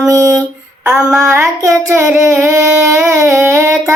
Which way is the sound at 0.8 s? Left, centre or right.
Centre.